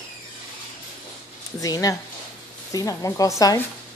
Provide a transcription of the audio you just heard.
Xena. Xena, want to go outside?